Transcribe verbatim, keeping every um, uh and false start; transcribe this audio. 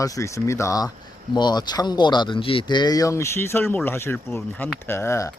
할 수 있습니다. 뭐 창고라든지 대형 시설물 하실 분한테.